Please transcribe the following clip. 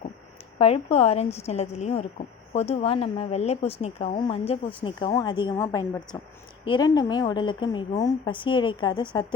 பழுப்பு ஆரஞ்சு நிறத்துலையும் இருக்கும். பொதுவாக நம்ம வெள்ளை பூசணிக்காவும் மஞ்சள் பூசணிக்காவும் அதிகமாக பயன்படுத்துகிறோம். இரண்டுமே உடலுக்கு மிகவும் பசி எடுக்காத சத்து.